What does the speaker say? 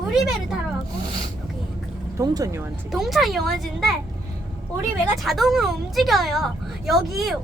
오리배를 타러 가고 여기 동천 유원지. 동천 유원지인데 오리배가 자동으로 움직여요. 여기.